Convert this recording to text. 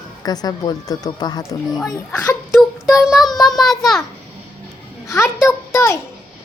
कसा बोलतो तो पहा तुम्ही एकदा. हात दुखतोय मम्मा, माझा हात दुखतोय.